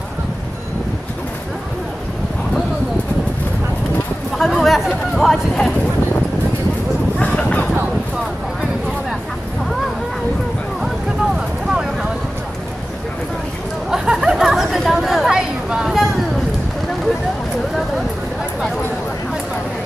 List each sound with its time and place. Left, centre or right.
4.4 s speech: centre
7.2 s a sound: centre
11.3 s vehicle: centre
13.8 s chatter: centre